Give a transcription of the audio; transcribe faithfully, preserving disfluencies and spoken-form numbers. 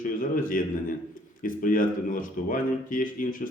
За роз'єднання і сприятливим налаштуванням тієї ж іншої.